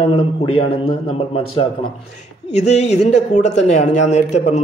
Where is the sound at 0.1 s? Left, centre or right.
Left.